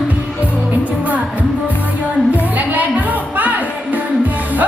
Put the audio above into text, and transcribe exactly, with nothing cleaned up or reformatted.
เป็นจังหวะรำวงย้อนแยะ แรงๆนะลูกไป ย้อนแยะ